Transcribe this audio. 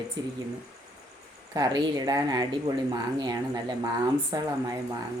വെച്ചിരിക്കുന്നു. കറിയിലിടാൻ അടിപൊളി മാങ്ങയാണ്, നല്ല മാംസളമായ മാങ്ങ.